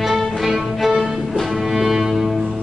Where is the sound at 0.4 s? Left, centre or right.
Centre.